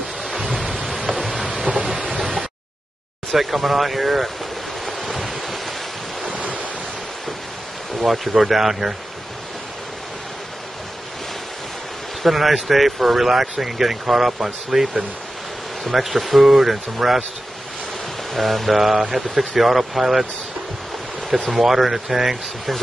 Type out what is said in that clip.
Sunset coming on here. We'll watch her go down here. It's been a nice day for relaxing and getting caught up on sleep and some extra food and some rest. And had to fix the autopilots, get some water in the tanks and things.